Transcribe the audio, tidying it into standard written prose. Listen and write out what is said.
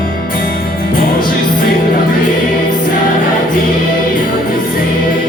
Божий син родився, радіють усі.